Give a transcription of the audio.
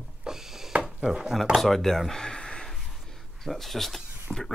Oh, and upside down. So that's just a bit